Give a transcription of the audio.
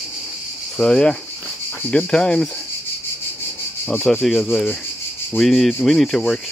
So yeah, good times. I'll talk to you guys later. We need to work.